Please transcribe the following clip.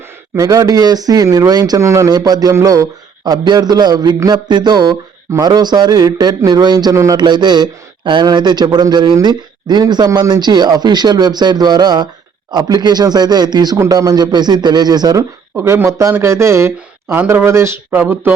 Mega DSC నిర్వహించనున్న నేపథ్యంలో అభ్యర్థుల విజ్ఞప్తితో మరోసారి టెట్ నిర్వహించనున్నట్లయితే ఆయన అయితే చెప్పడం జరిగింది. దీనికి సంబంధించి అఫీషియల్ వెబ్సైట్ ద్వారా అప్లికేషన్స్ అయితే తీసుకుంటామని చెప్పేసి తెలియజేశారు. ఓకే, మొత్తానికైతే ఆంధ్రప్రదేశ్ ప్రభుత్వం.